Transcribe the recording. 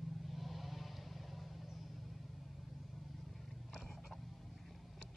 (no speech)